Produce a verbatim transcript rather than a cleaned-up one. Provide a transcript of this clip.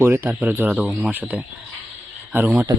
করে তারপরে জোড়া দেবো হুমার সাথে। আর হুমারটা।